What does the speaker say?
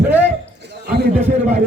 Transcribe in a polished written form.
ছেড়ে আমি দেশের বাইরে।